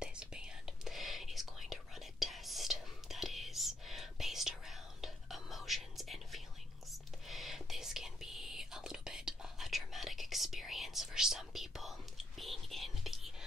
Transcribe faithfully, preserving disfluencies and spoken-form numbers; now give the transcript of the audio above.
This band is going to run a test that is based around emotions and feelings. This can be a little bit a traumatic experience for some people, being in the